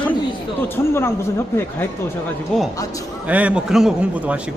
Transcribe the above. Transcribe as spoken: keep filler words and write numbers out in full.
천, 또 천문학 무슨 협회에 가입도 하셔가지고 아, 저- 예, 뭐 그런 거 공부도 하시고.